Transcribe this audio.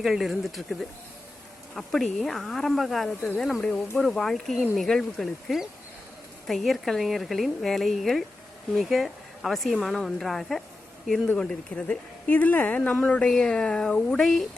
இருந்துகிட்ருக்குது. அப்படி ஆரம்ப காலத்துலேருந்து நம்முடைய ஒவ்வொரு வாழ்க்கையின் நிகழ்வுகளுக்கு தையற் கலைஞர்களின் வேலைகள் மிக அவசியமான ஒன்றாக இருந்து கொண்டிருக்கிறது. இதில் நம்மளுடைய உடை.